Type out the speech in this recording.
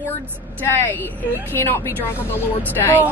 Lord's Day. You cannot be drunk on the Lord's Day.